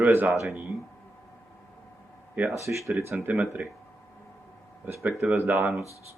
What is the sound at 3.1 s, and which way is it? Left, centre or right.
Speech, right.